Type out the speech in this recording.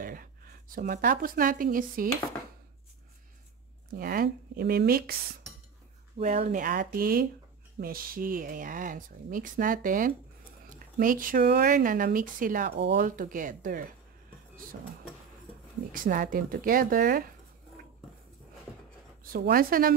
So, matapos nating i-sift, yan, imi-mix well ni Ate Meshi. Ayan. So, i-mix natin. Make sure na na-mix sila all together. So, mix natin together. So, once na